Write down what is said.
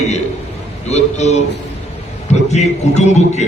ಇವತ್ತು ಪ್ರತಿ ಕುಟುಂಬಕ್ಕೆ.